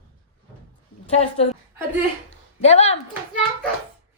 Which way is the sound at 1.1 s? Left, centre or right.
Left.